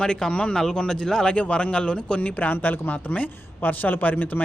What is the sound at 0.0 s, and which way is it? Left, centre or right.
Speech, left.